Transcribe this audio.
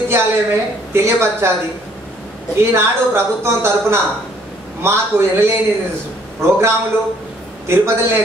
విశ్వవిద్యాలయమే తెలియపరచాలి. ఈనాడు ప్రభుత్వం తరపున మాకు ఎనలేని ప్రోగ్రాములు తిరుపతిలోనే.